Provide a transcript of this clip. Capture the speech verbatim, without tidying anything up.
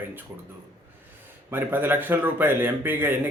సంపాదించకూడదు. మరి పది లక్షల రూపాయలు ఎంపీగా ఎన్ని.